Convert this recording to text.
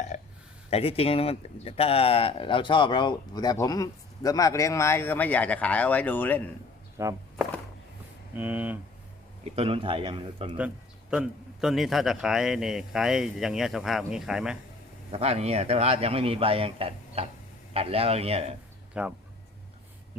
แต่ที่จริงมันถ้าเราชอบเรา แต่ผมโดยมากเลี้ยงไม้ก็ไม่อยากจะขายเอาไว้ดูเล่น ครับ อืม อีกต้นนู้นถ่ายยังไม่รู้ต้นนู้น ต้นนี้ถ้าจะขายนี่ขายอย่างเงี้ยสภาพอย่างนี้ขายไหม สภาพอย่างเงี้ยสภาพยังไม่มีใบยังตัดแล้วอย่างเงี้ย ครับ